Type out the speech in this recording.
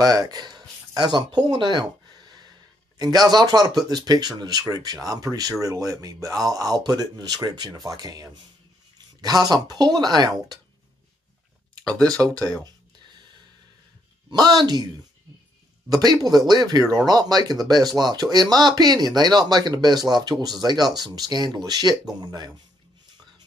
Back, as I'm pulling out, and guys, I'll try to put this picture in the description. I'm pretty sure it'll let me, but I'll put it in the description if I can. Guys, I'm pulling out of this hotel. Mind you, the people that live here are not making the best life choices. In my opinion, they're not making the best life choices. They got some scandalous shit going down.